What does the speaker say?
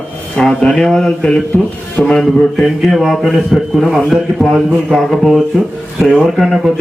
ధన్యవాదాలు తెలుపుతూ, సో మనం ఇప్పుడు 10K walk అనేసి పెట్టుకున్నాం. అందరికీ పాసిబుల్ కాకపోవచ్చు. సో ఎవరికైనా కొద్దిగా.